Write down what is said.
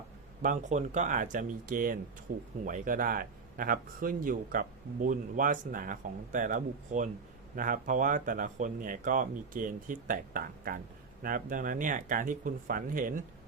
บางคนก็อาจจะมีเกณฑ์ถูกหวยก็ได้นะครับ ขึ้นอยู่กับบุญวาสนาของแต่ละบุคคลนะครับ เพราะว่าแต่ละคนเนี่ยก็มีเกณฑ์ที่แตกต่างกันนะครับ ดังนั้นเนี่ยการที่คุณฝันเห็น